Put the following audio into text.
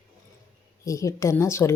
ಈ ಹಿಟ್ಟನ್ನು ಸ್ವಲ್ಪ.